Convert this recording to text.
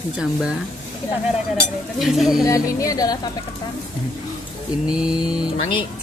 Camba. Kita kere-kere. Dan ini adalah tape ketan. Ini Kemangi.